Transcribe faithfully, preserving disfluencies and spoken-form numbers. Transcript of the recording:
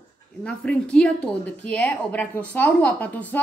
Na franquia toda, que é o Braquiossauro, o Apatossauro.